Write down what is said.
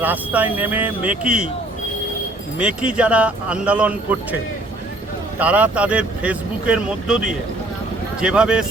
রাস্তায় নেমে মেকি যারা আন্দোলন করছে, তারা তাদের ফেসবুকের মধ্য দিয়ে যেভাবে